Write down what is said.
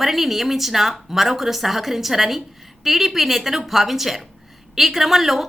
ఎవరిని నియమించినా మరొకరు సహకరించరని టీడీపీ నేతలు భావించారు. ఈ క్రమంలో